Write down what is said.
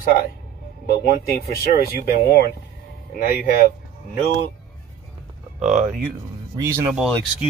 High. But one thing for sure is you've been warned, and now you have no reasonable excuse.